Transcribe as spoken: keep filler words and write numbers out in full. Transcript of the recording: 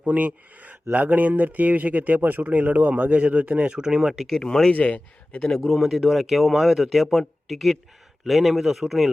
બાપુની લાગણી અંદરથી એવી છે કે તે પણ ચૂંટણી લડવા માગે છે. તો તેને ચૂંટણીમાં ટિકિટ મળી જાય અને તેને ગૃહમંત્રી દ્વારા કહેવામાં આવે તો તે પણ ટિકિટ લઈને મિત્રો ચૂંટણી.